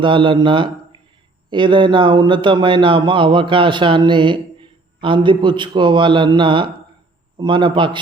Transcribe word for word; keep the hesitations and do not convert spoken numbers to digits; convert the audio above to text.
పొందాలన్నా, ఏదైనా ఉన్నతమైన అవకాశాన్ని అందిపుచ్చుకోవాలన్నా మన పక్ష.